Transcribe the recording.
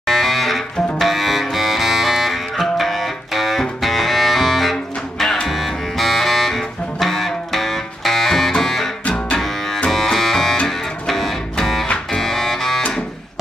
(no speech)